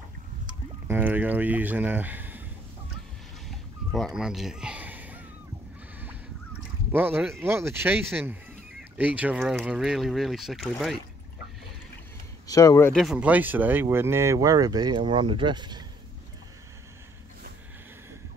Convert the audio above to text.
There we go, using a Black Magic. Look, they're chasing each other over really, really sickly bait. So we're at a different place today. We're near Werribee and we're on the drift.